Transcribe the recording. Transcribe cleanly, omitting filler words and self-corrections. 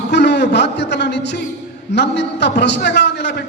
హక్కులు బాధ్యతలనిచ్చి నన్నింత ప్రశ్నగా నిలబెట్టి.